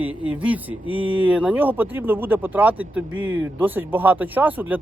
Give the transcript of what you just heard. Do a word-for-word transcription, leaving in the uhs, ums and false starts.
І віці, і на нього потрібно буде потратити тобі досить багато часу для.